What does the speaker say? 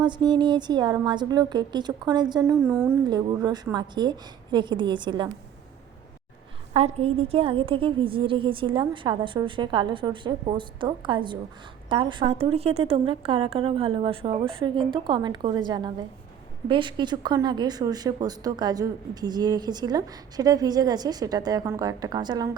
মাছ নিয়ে নিয়েছি আর মাছগুলোকে কিছুক্ষণের জন্য নুন লেবুর রস মাখিয়ে রেখে দিয়েছিলাম। আর এই দিকে আগে থেকে ভিজিয়ে রেখেছিলাম সাদা সর্ষে, কালো সর্ষে, পোস্ত, কাজু। তার পাতুরি খেতে তোমরা কারা কারা ভালোবাসো অবশ্যই কিন্তু কমেন্ট করে জানাবে। বেশ কিছুক্ষণ আগে সর্ষে, পোস্ত, কাজু ভিজিয়ে রেখেছিলাম, সেটা ভিজে গেছে। সেটাতে এখন কয়েকটা কাঁচা লঙ্কা।